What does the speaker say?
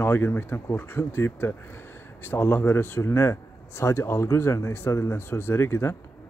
Günaha girmekten korkuyor deyip de işte Allah ve Resulüne sadece algı üzerine isnat edilen sözlere giden.